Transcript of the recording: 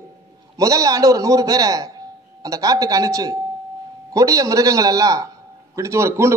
முதல் ஆண்டு ஒரு 100 பேரை அந்த காட்டுக்கு அனுப்பிச்சு கொடிய மிருகங்கள் எல்லாம் பிடிச்சு ஒரு கூண்டு.